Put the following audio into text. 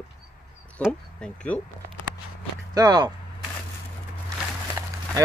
Thank you. So, I